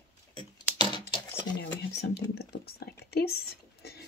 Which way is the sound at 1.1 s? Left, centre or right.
Centre.